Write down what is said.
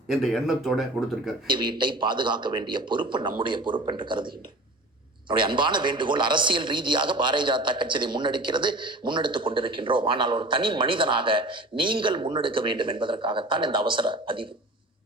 என்ற எண்ணத்தோட கொடுத்திருக்கார். வீட்டை பாதுகாக்க வேண்டிய பொறுப்பு நம்முடைய பொறுப்பு என்று கருதுகின்றேன். என்னுடைய அன்பான வேண்டுகோள், அரசியல் ரீதியாக பாரதிய ஜனதா கட்சி இதை முன்னெடுக்கிறது, முன்னெடுத்துக் கொண்டிருக்கின்றோம். ஆனால் ஒரு தனி மனிதனாக நீங்கள் முன்னெடுக்க வேண்டும் என்பதற்காகத்தான் இந்த அவசர பதிவு.